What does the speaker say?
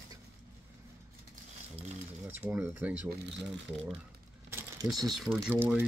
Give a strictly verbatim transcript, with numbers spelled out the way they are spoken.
That's one of the things we'll use them for. This is for Joy.